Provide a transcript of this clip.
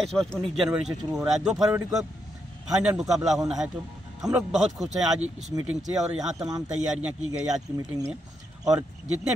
इस वर्ष 19 जनवरी से शुरू हो रहा है, 2 फरवरी को फाइनल मुकाबला होना है। तो हम लोग बहुत खुश हैं आज इस मीटिंग से और यहाँ तमाम तैयारियां की गई आज की मीटिंग में और जितने।